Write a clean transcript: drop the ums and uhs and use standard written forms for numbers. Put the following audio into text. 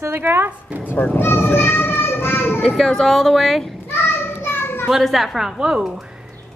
Of the grass? It's hard not to see. It goes all the way. What is that from? Whoa.